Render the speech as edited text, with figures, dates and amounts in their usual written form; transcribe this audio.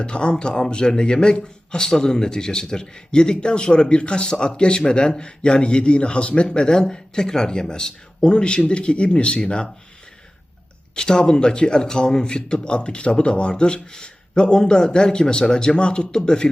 Taam taam üzerine yemek hastalığın neticesidir. Yedikten sonra birkaç saat geçmeden, yani yediğini hazmetmeden tekrar yemez. Onun içindir ki İbn Sina kitabındaki El Kanun Fit Tıbb adlı kitabı da vardır. Ve onda der ki mesela Cemaatut Tıbbe fil